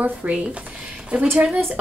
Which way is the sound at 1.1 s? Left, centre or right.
Right.